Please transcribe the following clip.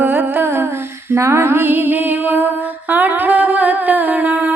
नाही देव आठवत.